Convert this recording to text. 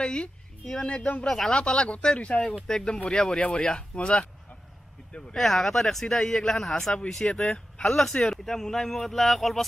ই মানে একদম পুৰা জ্বালা তালা গোটেই ৰুইছা, গোটেই একদম বঢ়িয়া বঢ়িয়া বঢ়িয়া মজা। এই হাঁহ এটা দেখছি দা, ই এগলাখান হাঁহ চাহ পুহিছে ইয়াতে, ভাল লাগছে। আৰু এতিয়া মুনাই মোক এগলা কলপাত।